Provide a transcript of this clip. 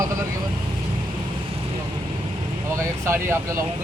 Colour घेऊन बघा, एक साडी आपल्याला.